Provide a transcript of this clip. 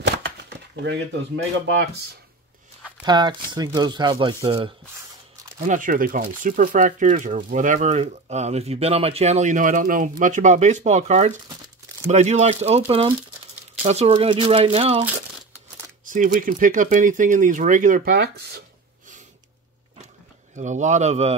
We're going to get those mega box packs. I think those have like the, I'm not sure if they call them superfractors or whatever. If you've been on my channel, you know I don't know much about baseball cards, but I do like to open them. That's what we're going to do right now. See if we can pick up anything in these regular packs. And a lot of